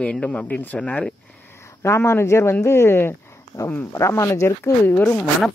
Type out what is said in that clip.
வேண்டும் அப்படின்னு சொன்னார். ராமானுஜர் வந்து ராமானுஜருக்கு இவரும் மன